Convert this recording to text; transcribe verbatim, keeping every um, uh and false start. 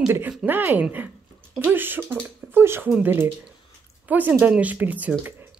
Nein! Wo ist, wo ist Hundeli? Wo sind deine Spielzeug?